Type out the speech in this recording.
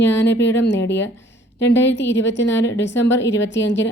ജ്ഞാനപീഠം നേടിയ 2024 ഡിസംബർ 25-ന്.